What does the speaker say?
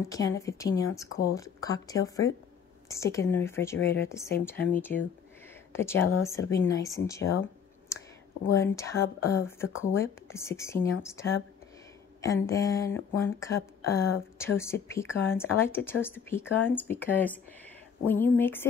Can of 15-ounce cold cocktail fruit. Stick it in the refrigerator at the same time you do the Jell-O, so it'll be nice and chill. 1 tub of the Cool Whip, the 16-ounce tub. And then 1 cup of toasted pecans. I like to toast the pecans because when you mix it,